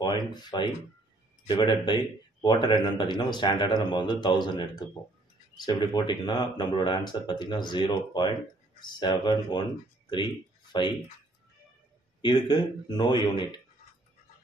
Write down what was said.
0.5 divided by water என்னன்னு பார்த்தீங்கன்னா ஸ்டாண்டர்டாக நம்ம வந்து 1000 எடுத்துப்போம். ஸோ இப்படி போட்டிங்கன்னா நம்மளோட ஆன்சர் பார்த்தீங்கன்னா 0.7135. இதுக்கு நோ யூனிட்.